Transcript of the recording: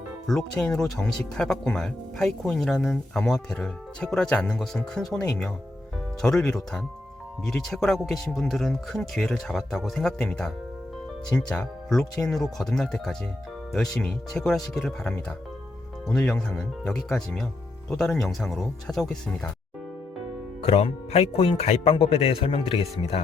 블록체인으로 정식 탈바꿈할 파이코인이라는 암호화폐를 채굴하지 않는 것은 큰 손해이며 저를 비롯한 미리 채굴하고 계신 분들은 큰 기회를 잡았다고 생각됩니다. 진짜 블록체인으로 거듭날 때까지 열심히 채굴하시기를 바랍니다. 오늘 영상은 여기까지며 또 다른 영상으로 찾아오겠습니다. 그럼 파이코인 가입 방법에 대해 설명드리겠습니다.